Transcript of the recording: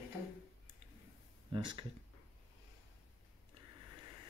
That's good.